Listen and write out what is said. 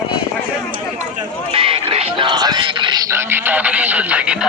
Krishna Hare Krishna Gita.